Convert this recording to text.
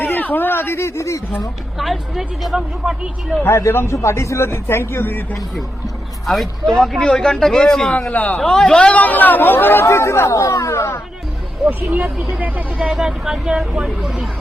দিদি শোনো না, দিদি দিদি শোনো। কাল শুনেছি দেবাংশু পাঠিয়েছিল। হ্যাঁ, দেবাংশু পাঠিয়েছিল দিদি, thank you দিদি, thank you. আমি তোমাকে নিয়ে ওই গানটা গেয়েছি। জয় বাংলা। ও সিনিয়র দিকে দেখ, একটা জায়গা আছে, কালচারাল পয়েন্ট করে দিচ্ছি।